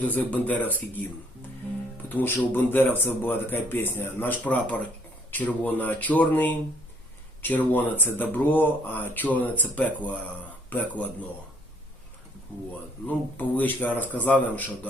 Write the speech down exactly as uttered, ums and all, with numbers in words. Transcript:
Це бандеровский гімн. Потому що у бандеровцев була така пісня: "Наш прапор червоно-чорний, червоне — це добро, а чорне — це пекло, пекло дно". Вот. Ну, Павличка розказав нам, що да,